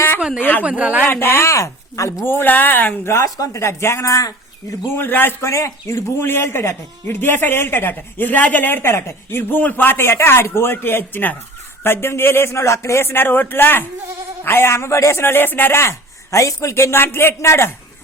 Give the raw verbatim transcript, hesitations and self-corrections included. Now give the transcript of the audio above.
వెళ్ళిపోయింది, వెళ్ళిపోయింది అలా. వాళ్ళ భూముల రాసుకుంటాడట జగన్. ఇటు భూములు రాసుకొని ఇటు భూములు ఏళ్తాడట, ఇటు దేశాలు ఏళ్తాడట, ఇటు రాజాలు ఏడతాడట, ఇటు భూములు పోతాయట. ఆడికి ఓటు వేసినారు. పద్దెనిమిది వేలు వేసిన వాళ్ళు అక్కడ వేసినారు ఓట్ల. ఆ అమ్మబడి వేసిన వాళ్ళు వేసినారా? హై స్కూల్కి ఎన్ని గంటలు పెట్టినాడు?